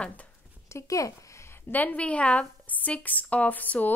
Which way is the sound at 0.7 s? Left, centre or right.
Left.